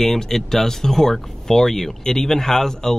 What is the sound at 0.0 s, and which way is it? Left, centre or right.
Speech, centre.